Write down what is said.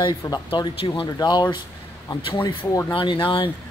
For about $3,200. I'm $24.99.